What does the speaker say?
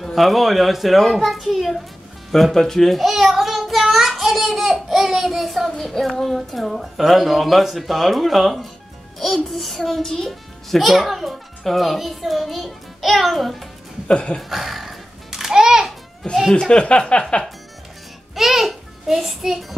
Ah bon, il est resté là-haut? Pas tué. Ouais, pas tué. Et il est remonté en haut, elle est descendue. Et remonté en haut. Ah, mais en bas, c'est pas un loup, là. Hein. Et descendu. C'est quoi? Et remonte. Ah. Et descendu et remonte. Et resté.